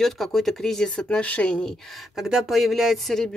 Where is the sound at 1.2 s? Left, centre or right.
Left.